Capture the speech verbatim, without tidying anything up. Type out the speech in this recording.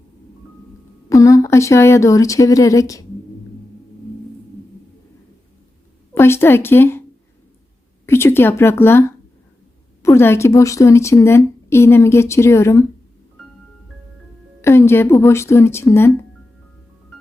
Bunu aşağıya doğru çevirerek baştaki küçük yaprakla buradaki boşluğun içinden iğnemi geçiriyorum. Önce bu boşluğun içinden.